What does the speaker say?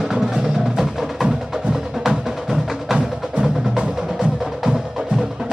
(no speech)